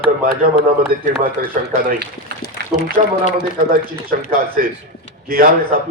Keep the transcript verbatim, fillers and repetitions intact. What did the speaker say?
तर माझ्या मनामध्ये ते मात्र शंका नाही. तुमच्या मनामध्ये कदाचित शंका असेल की यावेळेस आपलं.